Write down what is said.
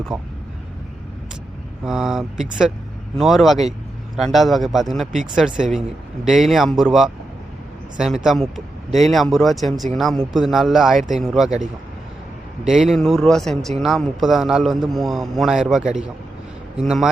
இருக்கும். பிக்சட் இன்னொரு வகை, ரெண்டாவது வகை பார்த்திங்கன்னா பிக்சட் சேவிங்கு. டெய்லியும் 50 ரூபா சேமித்தா டெய்லியும் 50 ரூபா சேமிச்சிங்கன்னா 30 நாளில் 1500 ரூவா கிடைக்கும். டெய்லியும் 100 ரூவா சேமிச்சிங்கன்னா 30ஆவது நாள் வந்து 3000 ரூபா கிடைக்கும். இந்த மாதிரி.